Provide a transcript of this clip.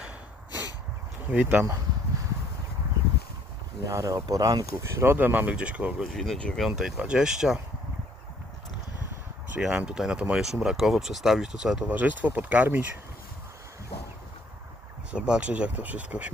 Witam. W miarę o poranku w środę, mamy gdzieś koło godziny 9:20. Przyjechałem tutaj na to moje Szumrakowo, przestawić to całe towarzystwo, podkarmić, zobaczyć, jak to wszystko.